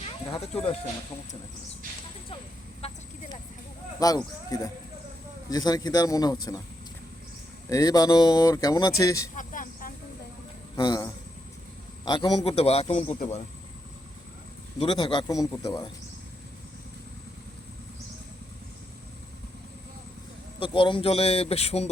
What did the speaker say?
ঘাটে চলে আসছে আমার, সমস্যা নেই। লাগুক খিদা, যেখানে খিদার মনে হচ্ছে না। এই বানর কেমন আছিস? হ্যাঁ, আক্রমণ করতে পারে, আক্রমণ করতে পারে, দূরে থাকো, আক্রমণ করতে পারে। তো করম জলে বেশ সুন্দর।